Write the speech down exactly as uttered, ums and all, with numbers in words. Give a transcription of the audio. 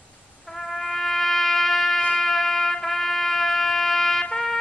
(no speech)